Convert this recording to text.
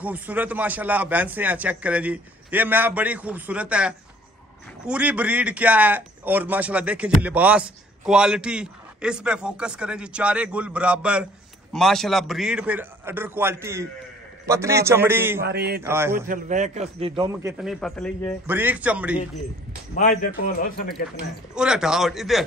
खूबसूरत माशाल्लाह भैंसे हैं, चेक करें जी। ये मैं बड़ी खूबसूरत है, पूरी ब्रीड क्या है। और माशाल्लाह देखें जी लिबास क्वालिटी, इस पे फोकस करें जी। चारे गुल बराबर माशाल्लाह, ब्रीड फिर अडर क्वालिटी, पतली चमड़ी। पूछल वेक उसदी दुम कितनी पतली है, बरीक चमड़ी जी। माज दे कोल हुस्न कितना है। उरे हटाओ इधर।